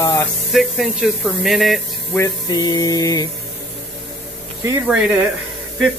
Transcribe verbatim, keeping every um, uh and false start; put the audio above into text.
Uh, six inches per minute with the feed rate at fifty.